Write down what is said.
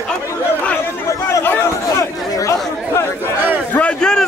Dre, get his